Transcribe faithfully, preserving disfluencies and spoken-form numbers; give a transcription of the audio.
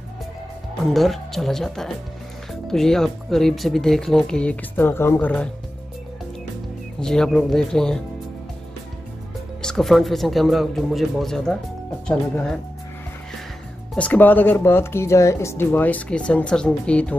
अंदर चला जाता है। तो ये आप करीब से भी देख लें कि ये किस तरह काम कर रहा है। ये आप लोग देख रहे हैं इसका front facing camera जो मुझे बहुत ज़्यादा अच्छा लगा है। इसके बाद अगर बात की जाए इस डिवाइस के सेंसर की तो।